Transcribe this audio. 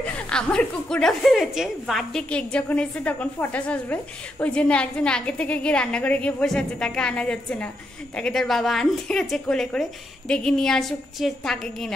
আমার কুকুররা ভেবেছে birthday cake যখন এসেছে তখন ফটাস আসবে, ওই জন্য একজন আগে থেকে গিয়ে রান্নাঘরে গিয়ে বসে আছে, তাকে আনা যাচ্ছে না, তাকে তার বাবা আনতে গেছে কোলে করে, দেখি নিয়ে আসুক সে থাকে কিনা।